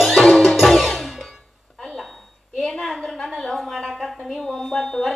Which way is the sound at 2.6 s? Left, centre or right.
Centre.